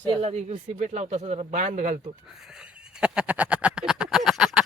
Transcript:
इकडे सिमेंट लावतो, असं जरा बांध घालतो.